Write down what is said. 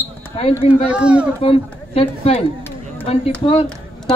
Point win by Bhumikuppam. Set point 24.